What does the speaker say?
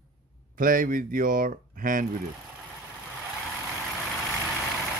Play with your hand with it.